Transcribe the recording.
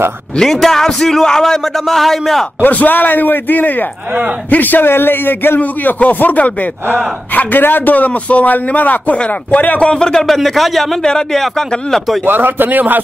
Liintaa xabsigii luu cawaay ma dhammaahay miya? War su'aalaan weydiinayaa, Hirshabeelle iyo Galmudug iyo Koonfur Galbeed xaqiraadooda ma Soomaalinimadaa ku xidhan? Warya Koonfur Galbeed nikaaji aman dheeradhiya afkaanka la labtoy. War horta niyo maxaa?